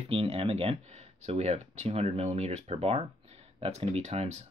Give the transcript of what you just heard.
15M again, so we have 200 millimeters per bar. That's going to be times